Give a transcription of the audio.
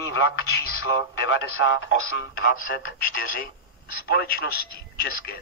Vlak číslo 9824 společnosti České.